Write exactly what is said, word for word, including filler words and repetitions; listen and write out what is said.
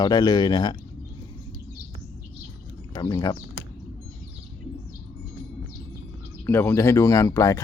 เราได้เลยนะฮะ แป๊บหนึ่งครับ เดี๋ยวผมจะให้ดูงานปลาย